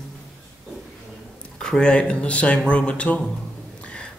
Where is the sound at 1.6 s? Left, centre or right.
Centre.